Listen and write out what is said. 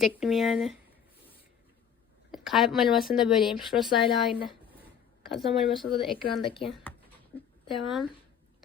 Diyecektim yani. Kalp animasyonu da böyleymiş. Rosa ile aynı. Kazanma animasyonu da ekrandaki. Devam.